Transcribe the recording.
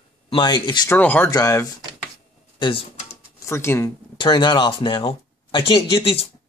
My external hard drive is freaking turning that off now. I can't get these.